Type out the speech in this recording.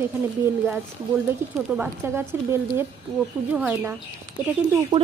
এখানে বেল গাছ, বলবে কি ছোট বাচ্চা গাছের বেল দিয়ে পুজো হয় না, এটা কিন্তু উপরে।